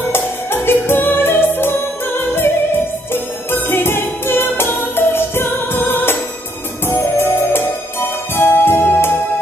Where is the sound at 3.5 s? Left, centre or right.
Left.